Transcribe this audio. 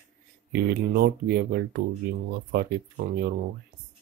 You will not be able to remove FRP from your mobile.